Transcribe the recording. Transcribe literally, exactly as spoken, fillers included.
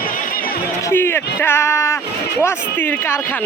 কি একটা অস্থির কারখানা।